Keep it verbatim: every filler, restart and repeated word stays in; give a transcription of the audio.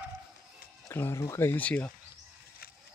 Klaro kayo siya.